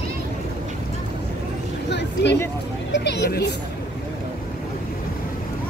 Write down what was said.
Can't see.